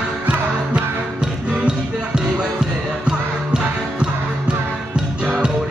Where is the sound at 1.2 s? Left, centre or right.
Centre.